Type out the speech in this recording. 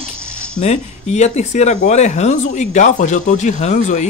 né? E a terceira agora é Hanzo e Galford, eu tô de Hanzo aí.